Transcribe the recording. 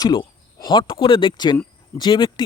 ছিল, হট করে দেখছেন যে ব্যক্তি।